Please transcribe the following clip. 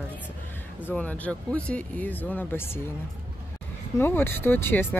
Зона джакузи и зона бассейна. Ну вот что честно.